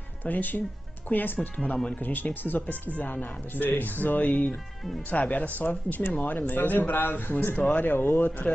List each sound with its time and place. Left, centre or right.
0.2 s speech: left